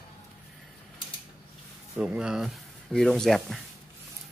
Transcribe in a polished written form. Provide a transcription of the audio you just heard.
Sử dụng ghi đông dẹp.